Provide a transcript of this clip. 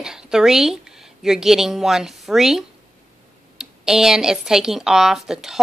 Three, you're getting one free, and it's taking off the